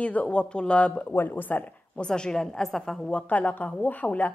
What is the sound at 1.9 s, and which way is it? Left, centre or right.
A woman's voice, left.